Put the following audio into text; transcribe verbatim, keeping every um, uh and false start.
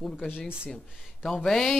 Públicas de Ensino. Então vem.